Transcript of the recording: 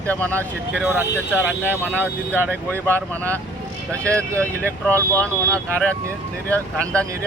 म्हणा, शेतकऱ्यावर अत्याचार, अन्याय म्हणा, दिनदहाडे गोळीबार म्हणा, तसेच इलेक्ट्रॉल बॉन्ड म्हणा, कार्यात निर्यात, कांदा निर्यात.